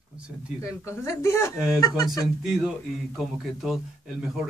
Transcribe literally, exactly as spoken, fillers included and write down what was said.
Consentido. El consentido. El consentido y como que todo, el mejor.